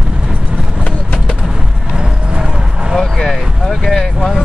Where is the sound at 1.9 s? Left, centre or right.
Right.